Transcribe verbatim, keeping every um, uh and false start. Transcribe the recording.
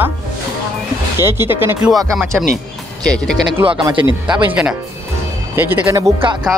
Okey, kita kena keluarkan macam ni. Okey, kita kena keluarkan macam ni. Tak apa, Iskandar. Okey, kita kena buka.